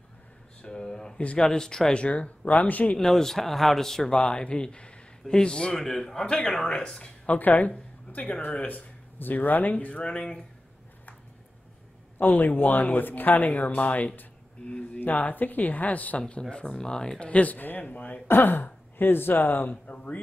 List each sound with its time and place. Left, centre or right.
0.6 s a man's voice: centre
2.0 s speech: left
3.0 s a man's voice: centre
7.2 s speech: left
8.6 s speech: left; by 10.4 s centre
12.2 s speech: left; by 17.2 s centre
17.2 s speech: left
19.7 s speech: left